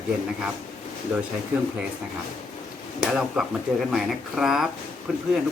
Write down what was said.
เย็นนะครับ โดยใช้เครื่องเพรสนะครับ แล้วเรากลับมาเจอกันใหม่นะครับ เพื่อนๆทุก